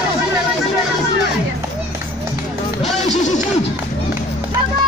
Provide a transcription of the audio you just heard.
Давай еще чуть-чуть.